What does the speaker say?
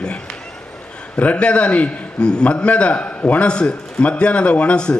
ರಡ್ಡನೇದಾನಿ ಮದ್ಮೆದ ಒಣಸು, ಮಧ್ಯಾಹ್ನದ ಒಣಸು.